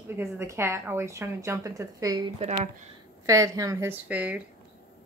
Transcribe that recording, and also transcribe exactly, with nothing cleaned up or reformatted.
Because of the cat always trying to jump into the food, but I fed him his food.